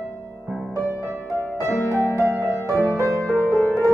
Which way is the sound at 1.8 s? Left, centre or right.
Left.